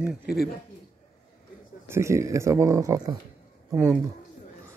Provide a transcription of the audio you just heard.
Querida. Isso aqui, essa bola na qual tá? No mundo.